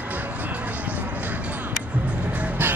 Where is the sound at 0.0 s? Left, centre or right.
Right.